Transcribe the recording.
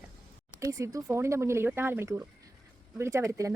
ഈ സിദ്ധു ഫോണിന്റെ മുന്നിൽ 24 മണിക്കൂർ വിളിച്ചാൽ വരത്തില്ല.